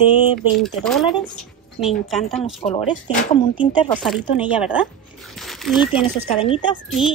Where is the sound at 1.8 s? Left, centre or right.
Centre.